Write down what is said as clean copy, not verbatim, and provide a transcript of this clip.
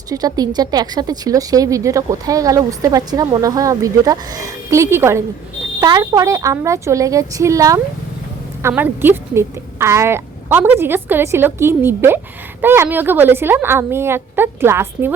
পেস্ট্রিটা 3-4টে একসাথে ছিল, সেই ভিডিওটা কোথায় গেল বুঝতে পারছি না, মনে হয় ভিডিওটা ক্লিকই করেনি। তারপরে আমরা চলে গেছিলাম আমার গিফট নিতে, আর ও আমাকে জিজ্ঞেস করেছিল কি নিবে, তাই আমি ওকে বলেছিলাম আমি একটা গ্লাস নিব।